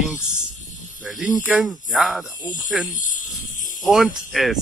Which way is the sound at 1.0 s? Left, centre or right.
Centre.